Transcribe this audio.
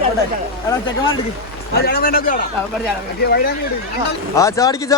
ആ ചാടിക്ക്.